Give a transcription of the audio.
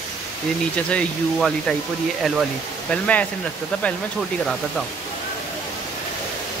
ये नीचे से यू वाली टाइप और ये एल वाली। पहले मैं ऐसे नहीं रखता था, पहले मैं छोटी कराता था।